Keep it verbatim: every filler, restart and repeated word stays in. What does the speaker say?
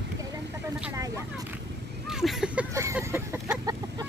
Kailan pa ito nakalaya?